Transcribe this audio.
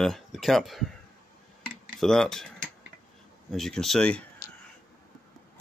The cap for that, as you can see.